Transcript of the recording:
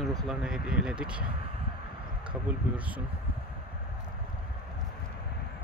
Ruhlarına hediye eyledik. Kabul buyursun.